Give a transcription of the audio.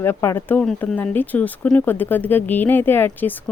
పడుతూ ఉంటుందండి. చూసుకుని కొద్ది కొద్దిగా గీని అయితే యాడ్ చేసుకుని.